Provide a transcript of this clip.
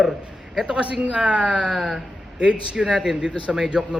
Ito kasing HQ natin dito sa may Diokno.